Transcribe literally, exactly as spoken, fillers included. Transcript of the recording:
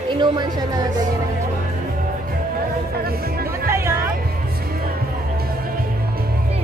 Inuman siya na ganyan ang itsura. Doon tayo.